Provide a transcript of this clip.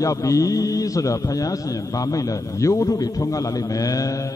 ရောက်ပြီဆိုတော့ ဘုရားရှင် ဗာမိန့်လဲ ရုပ်ဝတ္ထုတွေ ထွန်းကားလာလိမ့်မယ်။